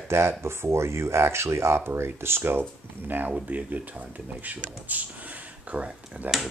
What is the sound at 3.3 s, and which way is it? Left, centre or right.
Speech, right.